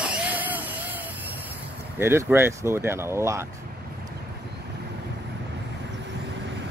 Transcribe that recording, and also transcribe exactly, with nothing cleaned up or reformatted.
Yeah, this grass slowed down a lot.